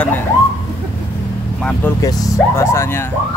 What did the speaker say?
Mantul guys rasanya.